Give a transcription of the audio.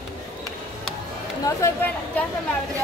No soy buena, ya se me abrió.